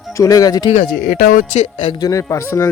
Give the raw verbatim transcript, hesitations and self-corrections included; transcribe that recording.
চলে গেছে, ঠিক আছে। এটা হচ্ছে একজনের পার্সোনাল।